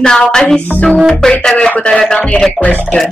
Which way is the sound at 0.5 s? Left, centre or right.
Left.